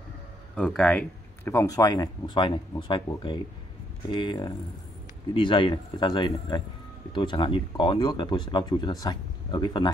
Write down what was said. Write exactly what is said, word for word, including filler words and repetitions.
Ở cái cái vòng xoay này, vòng xoay này, vòng xoay của cái cái cái đi dây này, cái da dây này đây, thì tôi chẳng hạn như có nước là tôi sẽ lau chùi cho thật sạch ở cái phần này.